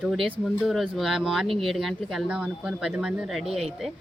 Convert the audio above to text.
2 days ముందు రోజు morning 7 గంటలకు వెళ్దాం అనుకుని 10 మంది రెడీ అయితే.